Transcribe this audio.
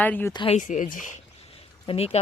આર્યું થાય છે હજી. અને એક.